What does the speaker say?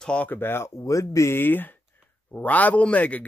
talk about would be Rival Mega.